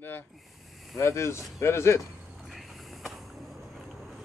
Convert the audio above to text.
That is it.